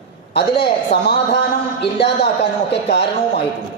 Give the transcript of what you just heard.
അതിലെ സമാധാനം ഇല്ലാതാക്കാനുമൊക്കെ കാരണവുമായിട്ടുണ്ട്.